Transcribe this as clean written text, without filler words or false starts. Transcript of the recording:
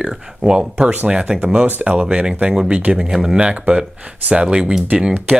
Well, personally, I think the most elevating thing would be giving him a neck, but sadly we didn't get